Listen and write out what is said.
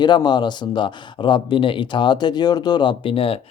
Hira mağarasında Rabbine itaat ediyordu. Rabbine